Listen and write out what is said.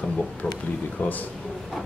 Work properly because.